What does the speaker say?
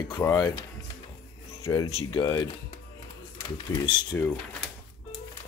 Cry strategy guide for PS2.